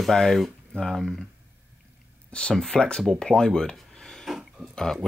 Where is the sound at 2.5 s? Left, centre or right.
Centre.